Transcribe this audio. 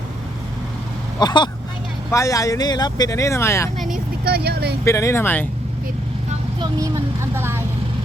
อ๋อ ไฟใหญ่อยู่นี่แล้วปิดอันนี้ทำไมอ่ะ ข้างในนี้สติ๊กเกอร์เยอะเลย ปิดอันนี้ทำไม ปิดช่วงนี้มันอันตรายไง